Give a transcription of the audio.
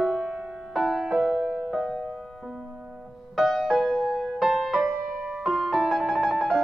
(no speech)